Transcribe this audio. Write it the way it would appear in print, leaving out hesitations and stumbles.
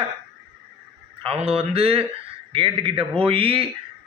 அவங்க வந்து கேட்டுக்கிட்ட போய்.